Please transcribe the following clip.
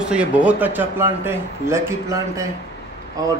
दोस्तों ये बहुत अच्छा प्लांट है, लकी प्लांट है और।